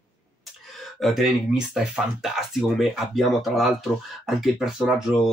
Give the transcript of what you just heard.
Dell'Enigmista è fantastico, come abbiamo tra l'altro anche il personaggio